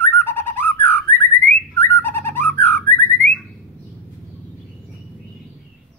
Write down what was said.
(no speech)